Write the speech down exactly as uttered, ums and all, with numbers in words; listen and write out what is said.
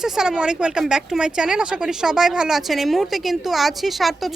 আসসালামু আলাইকুম, welcome back to my channel. আশা করি সবাই ভালো আছেন। এই মুহূর্তে কিন্তু আছি সার্থ।